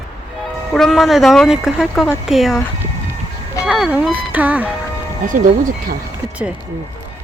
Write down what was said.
오랜만에 나오니까 살 것 같아요. 아, 너무 좋다. 날씨 너무 좋다. 그치? 응.